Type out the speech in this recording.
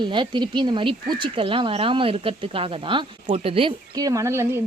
இல்லை திருப்பி இந்த மாதிரி பூச்சிக்கள்லாம் வராமல் இருக்கிறதுக்காக தான் போட்டது. கீழே மணல்லேருந்து.